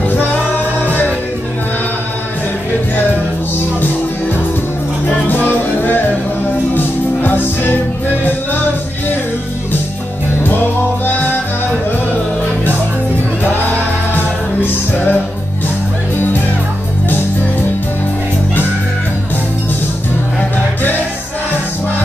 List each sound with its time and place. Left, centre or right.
0.4 s music: left
5.3 s music: left
11.1 s music: left
13.4 s music: left